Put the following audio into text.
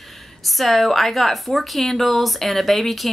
So I got 4 candles and a baby